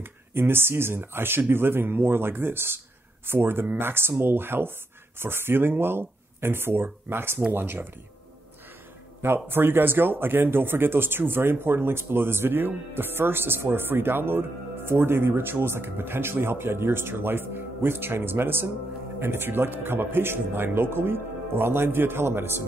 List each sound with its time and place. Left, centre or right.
0.0 s speech: right
9.2 s speech: right